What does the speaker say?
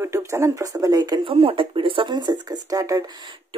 YouTube channel and press the bell icon for more tech videos. So friends, let's get started.